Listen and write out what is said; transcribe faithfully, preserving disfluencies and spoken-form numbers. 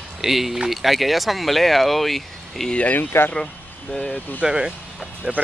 Y aquí hay asamblea hoy y hay un carro de T U T V de